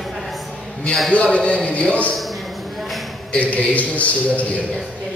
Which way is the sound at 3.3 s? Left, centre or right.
Left.